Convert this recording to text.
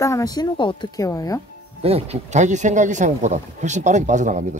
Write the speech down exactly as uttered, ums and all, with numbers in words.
하면 신호가 어떻게 와요? 그냥 쭉 자기 생각 이상보다 훨씬 빠르게 빠져나갑니다.